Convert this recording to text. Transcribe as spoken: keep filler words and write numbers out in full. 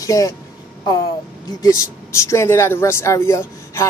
Can't, uh, you get stranded at a rest area, have